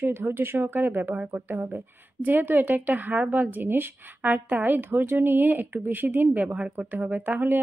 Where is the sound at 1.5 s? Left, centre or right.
Right.